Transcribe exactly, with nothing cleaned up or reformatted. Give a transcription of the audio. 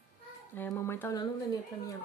Aí a mamãe tá olhando o neném pra mim agora.